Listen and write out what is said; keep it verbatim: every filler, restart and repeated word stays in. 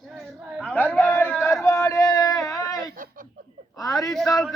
கருவாடு கருவாடு அரித்தால்.